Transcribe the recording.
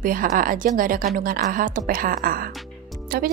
BHA aja, nggak ada kandungan AHA atau PHA. Tapi